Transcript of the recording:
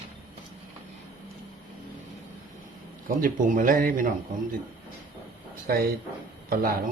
ผมจะปรุงไปเลยนี่พี่น้องผมจะ ใส่ปลาร้าลง